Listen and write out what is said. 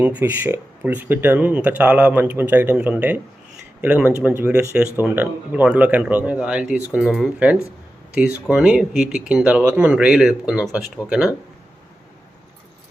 King fish పులుసు పెట్టాను. ఇంకా చాలా మంచి మంచి ఐటమ్స్ ఉంటాయి. ఇలాగ మంచి మంచి వీడియోస్ చేస్తూ ఉంటాను. ఇప్పుడు వంటలోకి ఎంటర్ అవుదాం. ఆయిల్ తీసుకుందాం ఫ్రెండ్స్. తీసుకొని హీట్ ఎక్కిన తర్వాత మనం రొయ్యలు వేపుకుందాం ఫస్ట్, ఓకేనా?